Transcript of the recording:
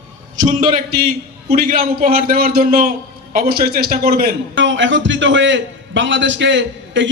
সুন্দর একটি কুড়িগ্রাম উপহার দেওয়ার জন্য অবশ্যই চেষ্টা করবেন। একত্রিত হয়ে বাংলাদেশকে এগিয়ে।